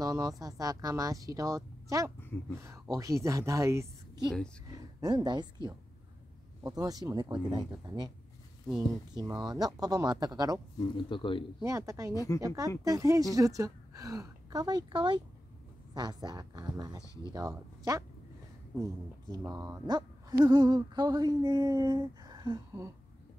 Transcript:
の笹かましろちゃん。お膝大好き。大好き。うん、大好きよ。おとなしいもんね、こうやって抱いとったね。人気者。パパもあったかかろ？うん、あったかいです。ね、あったかいね。よかったね、しろちゃん。かわいいかわいい。笹かましろちゃん。人気者。かわいいね。